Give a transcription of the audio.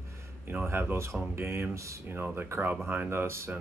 You know, have those home games, you know, the crowd behind us.